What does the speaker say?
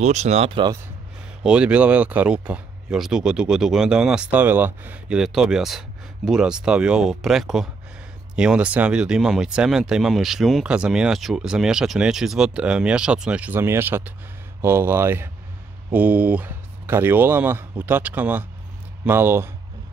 Odlučili napraviti. Ovdje je bila velika rupa, još dugo, dugo, dugo. I onda je ona stavila, ili je Tobijas Buraz stavio ovo preko. I onda sam ja vidio da imamo i cementa, imamo i šljunka, zamiješat ću, neću izvod mješalicu, nego ću zamiješat u kariolama, u tačkama, malo.